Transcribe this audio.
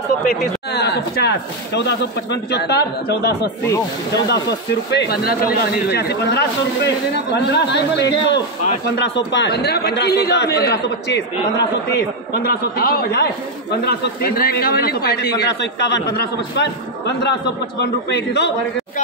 1535, 1450, 1455, 75, 1480, 1480 रुपये, 1485, 1500 रुपये, 1500 रुपये एक दो, 1505, 1510, 1525, 1530, 1530 रुपये जाए, 1530 रुपये, 1551, 1555, 1555 रुपये एक दो।